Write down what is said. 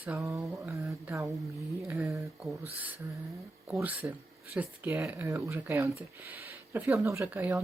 Co dał mi kursy wszystkie urzekające. Trafiłam na urzekający.